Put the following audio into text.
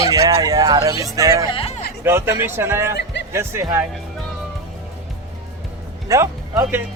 Yeah, Arav is there. Gautami, Shanaya, just say hi. No? Okay.